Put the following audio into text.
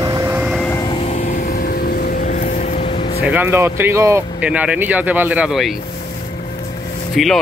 Segando trigo en Arenillas de Valderaduey. Filó